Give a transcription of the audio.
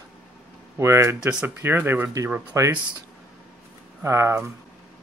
would disappear. They would be replaced.